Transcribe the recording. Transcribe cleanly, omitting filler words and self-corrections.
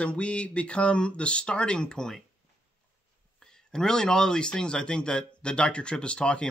And we become the starting point. And really in all of these things, I think that Dr. Tripp is talking